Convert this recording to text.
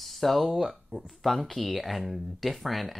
So funky and different.